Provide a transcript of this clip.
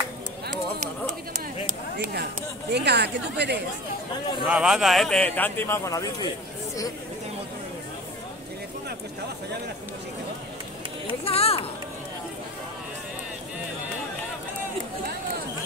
Venga, venga, que tú puedes. No avanza, te han timado con la bici. Que le ponga cuesta abajo, ya verás cómo sí que va. Venga.